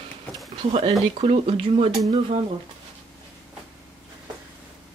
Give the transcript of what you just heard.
Pour les colos du mois de novembre.